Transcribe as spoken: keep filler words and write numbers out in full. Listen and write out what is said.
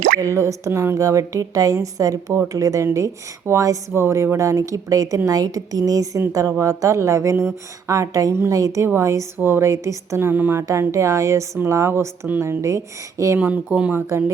వెళ్ళి వస్తున్నాను కాబట్టి టైం సరిపోవట్లేదండి వాయిస్ ఓవర్ ఇవ్వడానికి. ఇప్పుడైతే నైట్ తినేసిన తర్వాత లెవెన్ ఆ టైంలో అయితే వాయిస్ ఓవర్ అయితే ఇస్తున్నాను అనమాట. అంటే ఆయాసం లాగా వస్తుందండి, ఏమనుకోమాకండి.